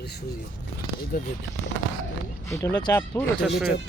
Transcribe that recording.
এটা হলো চাঁদপুর, ওটা সৈয়দপুর।